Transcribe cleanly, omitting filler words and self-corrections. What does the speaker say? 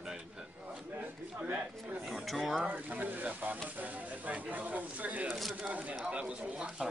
9 and 10. Go tour. How much is that box?